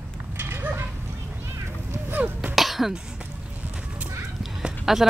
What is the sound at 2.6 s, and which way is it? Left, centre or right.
Cough, centre.